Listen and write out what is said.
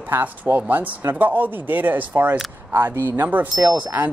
Past 12 months. And I've got all the data as far as the number of sales and